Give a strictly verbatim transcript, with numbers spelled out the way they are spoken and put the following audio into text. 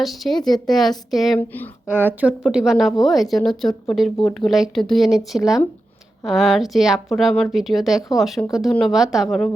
আসছি যেতে আজকে চটপটি বানাবো, এই জন্য চটপটির বুটগুলো একটু ধুয়ে নিচ্ছিলাম। আর যে আপুরা আমার ভিডিও দেখো, অসংখ্য ধন্যবাদ আবারও।